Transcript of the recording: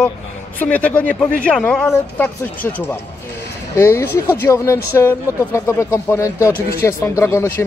W sumie tego nie powiedziano, ale tak coś przeczuwam. Jeśli chodzi o wnętrze, no to flagowe komponenty, oczywiście Snapdragon 8.